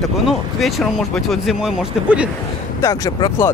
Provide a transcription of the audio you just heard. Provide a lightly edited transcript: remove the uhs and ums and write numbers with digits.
Такой, ну, к вечеру, может быть, вот зимой, может, и будет так же прохладно.